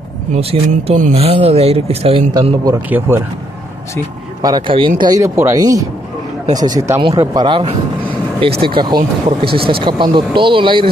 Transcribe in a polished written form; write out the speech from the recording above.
No siento nada de aire que está aventando por aquí afuera. Sí, para que aviente aire por ahí necesitamos reparar este cajón porque se está escapando todo el aire.